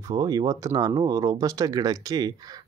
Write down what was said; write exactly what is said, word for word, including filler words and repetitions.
ಇವತ್ತು ನಾನು ರೋಬಸ್ಟ ಗಿಡಕ್ಕೆ.